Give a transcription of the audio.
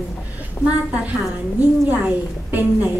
มาตรฐานยิ่งใหญ่เป็นไหน